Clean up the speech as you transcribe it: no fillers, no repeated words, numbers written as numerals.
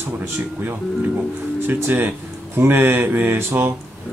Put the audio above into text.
처벌할 수 있고요. 그리고 실제 국내외에서